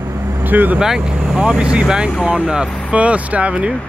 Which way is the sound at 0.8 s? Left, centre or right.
Centre.